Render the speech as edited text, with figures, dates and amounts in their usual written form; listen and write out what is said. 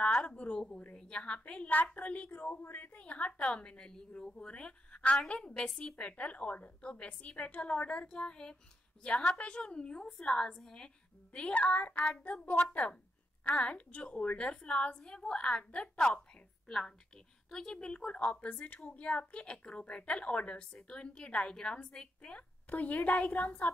Flower grow हो रहे हैं। यहाँ पे लैटरली ग्रो हो रहे थे, यहाँ टर्मिनली ग्रो हो रहे हैं। And in basipetal order. तो बेसीपेटल ऑर्डर क्या है? यहाँ पे जो न्यू फ्लावर्स हैं they are at the bottom and जो ओल्डर फ्लावर्स हैं वो eight the top है प्लांट के। तो ये बिल्कुल ऑपोजिट हो गया आपके एक्रोपेटल ऑर्डर से। तो इनके डायग्राम्स देखते हैं। तो ये डायग्राम्स आप